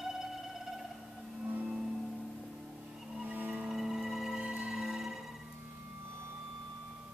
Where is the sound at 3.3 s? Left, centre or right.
Right.